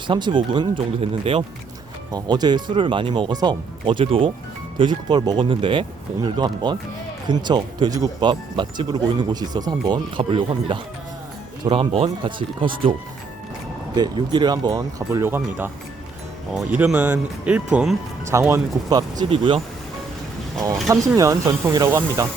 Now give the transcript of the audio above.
35분 정도 됐는데요. 어제 술을 많이 먹어서 어제도 돼지국밥을 먹었는데 오늘도 한번 근처 돼지국밥 맛집으로 보이는 곳이 있어서 한번 가보려고 합니다. 저랑 한번 같이 가시죠. 네, 여기를 한번 가보려고 합니다. 이름은 일품 장원국밥집이고요. 30년 전통이라고 합니다.